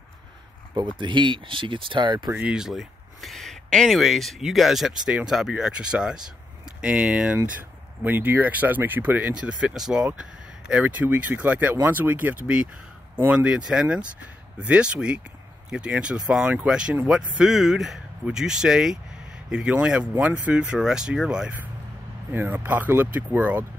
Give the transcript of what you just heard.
But with the heat, she gets tired pretty easily. Anyways, you guys have to stay on top of your exercise. And when you do your exercise, make sure you put it into the fitness log. Every 2 weeks, we collect that. Once a week, you have to be on the attendance. This week, you have to answer the following question. What food would you say, if you could only have one food for the rest of your life in an apocalyptic world?